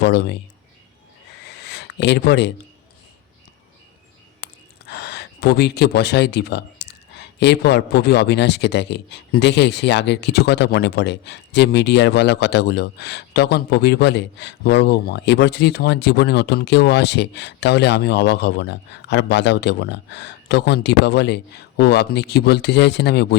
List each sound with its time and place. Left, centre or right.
0.0 s speech: left
1.6 s a sound: left
4.4 s gasp: left
4.9 s speech: left